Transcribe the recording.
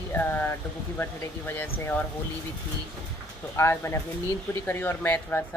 डुगू की बर्थडे की वजह से और होली भी थी, तो आज मैंने अपनी नींद पूरी करी और मैं थोड़ा सा।